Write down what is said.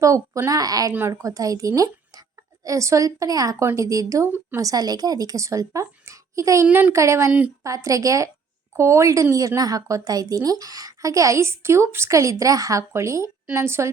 ಉಪ್ಪನ್ನ ಆ್ಯಡ್ ಮಾಡ್ಕೋತಾ ಇದ್ದೀನಿ. ಸ್ವಲ್ಪನೇ ಹಾಕ್ಕೊಂಡಿದ್ದಿದ್ದು ಮಸಾಲೆಗೆ, ಅದಕ್ಕೆ ಸ್ವಲ್ಪ. ಈಗ ಇನ್ನೊಂದು ಕಡೆ ಒಂದು ಪಾತ್ರೆಗೆ ಕೋಲ್ಡ್ ನೀರನ್ನ ಹಾಕ್ಕೋತಾ ಇದ್ದೀನಿ. ಹಾಗೆ ಐಸ್ ಕ್ಯೂಬ್ಸ್ಗಳಿದ್ದರೆ ಹಾಕ್ಕೊಳ್ಳಿ. ನಾನು ಸ್ವಲ್ಪ.